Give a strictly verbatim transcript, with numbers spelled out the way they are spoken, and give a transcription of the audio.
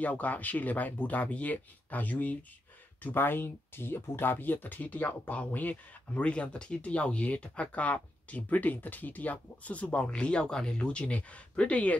ယောက်ကအရှေ့လယ်ပိုင်းအဘူဒါဘီရဲ့ဒါ U A ဒူဘိုင်းဒီအဘူဒါဘီရဲ့သူဌေးတယောက်အပါဝင် အမေရိကန်သူဌေးတယောက်ရဲ့တစ်ဖက်ကဒီ Britain သူဌေးတယောက်ပေါ့စုစုပေါင်းလေးယောက်ကလည်းလိုချင်တယ်။ Britain ရဲ့